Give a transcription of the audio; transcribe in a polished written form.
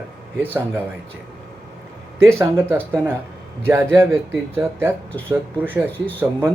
हे सांगावायचे. ते सांगत असताना ज्या ज्या व्यक्तींचा त्या सत्पुरुषाशी संबंध.